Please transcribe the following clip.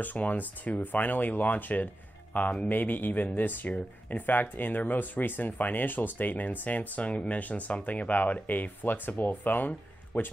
Ones to finally launch it, maybe even this year. In fact, in their most recent financial statement, Samsung mentioned something about a flexible phone, which